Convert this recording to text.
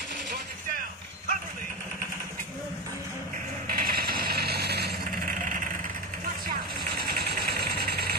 Target down! Cover me! Watch out!